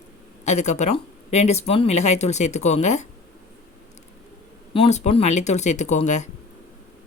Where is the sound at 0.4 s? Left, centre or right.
Left.